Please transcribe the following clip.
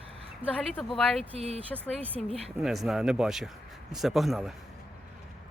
Взагалі-то бувають і щасливі сім'ї. Не знаю, не бачу. Все, погнали.